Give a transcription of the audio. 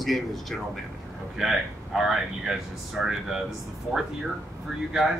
Gaming is general manager. Okay. All right. And you guys just started, this is the fourth year for you guys?